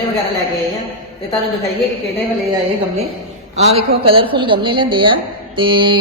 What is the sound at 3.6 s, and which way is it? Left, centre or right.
Speech, right.